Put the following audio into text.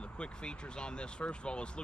The quick features on this, first of all, it's